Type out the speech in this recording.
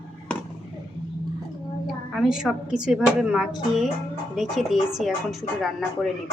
আমি সব কিছু এভাবে মাখিয়ে রেখে দিয়েছি, এখন শুধু রান্না করে নিব।